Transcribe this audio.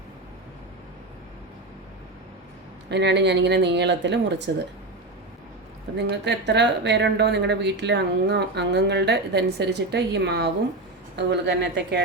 അതിനാണ് ഞാനിങ്ങനെ നീളത്തിൽ മുറിച്ചത്. അപ്പം നിങ്ങൾക്ക് എത്ര പേരുണ്ടോ നിങ്ങളുടെ വീട്ടിലെ അംഗങ്ങളുടെ ഇതനുസരിച്ചിട്ട് ഈ മാവും അതുപോലെ തന്നെ ഏത്തക്ക.